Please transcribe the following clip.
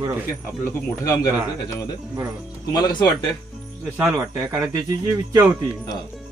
ठीक आहे, आपल्याला खूप मोठं काम करायचं आहे याच्यामध्ये. बरोबर. तुम्हाला कसं वाटतंय? छान वाटतंय, कारण त्याची जी इच्छा होती.